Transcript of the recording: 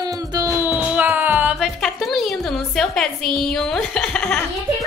Lindo! Ó, vai ficar tão lindo no seu pezinho. E tem